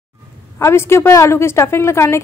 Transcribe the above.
अब इसके ऊपर आलू की स्टफिंग लगाने।